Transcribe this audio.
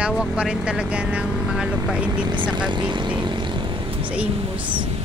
Lawak pa rin talaga ng mga lupain dito sa Cavite, sa Imus.